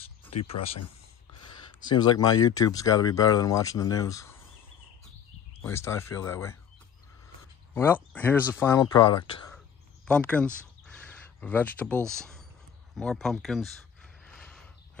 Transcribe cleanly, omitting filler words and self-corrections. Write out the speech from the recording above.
Depressing. Seems like my YouTube's got to be better than watching the news. At least I feel that way. Well, here's the final product. Pumpkins, vegetables, more pumpkins,